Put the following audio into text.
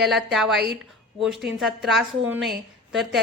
त्या वाईट गोष्टींचा त्रास होऊ नये तर त्या.